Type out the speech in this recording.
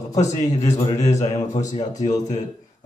A pussy, it is what it is. I am a pussy. I'll deal with it.